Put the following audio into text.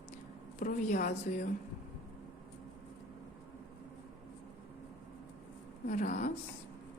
Пров'язую. Раз.